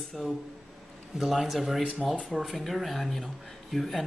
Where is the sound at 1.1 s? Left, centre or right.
Centre.